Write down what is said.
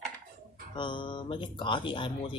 Mấy cái cỏ thì ai mua thì.